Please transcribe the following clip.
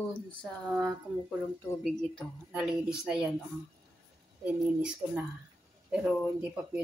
Sa kumukulong tubig ito. Nalinis na yan, oh. Lininis ko na. Pero hindi pa pwede.